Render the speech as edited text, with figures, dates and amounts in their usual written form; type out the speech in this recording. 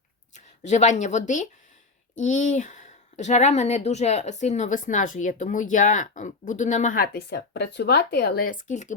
Вживання води, і жара мене дуже сильно виснажує, тому я буду намагатися працювати, але скільки